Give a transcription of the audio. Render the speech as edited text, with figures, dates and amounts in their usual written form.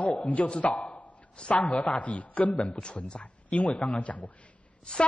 后你就知道山河大地根本不存在，因为刚刚讲过。山。